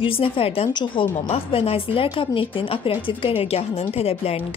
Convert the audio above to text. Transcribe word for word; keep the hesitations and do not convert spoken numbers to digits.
yüz nəfərdən çox olmamaq və Nazirlər Kabinetinin operativ qərargahının tələblərini.